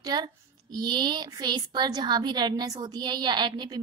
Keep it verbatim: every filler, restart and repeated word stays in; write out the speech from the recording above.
ये फेस पर जहाँ भी रेडनेस होती है या एक्ने।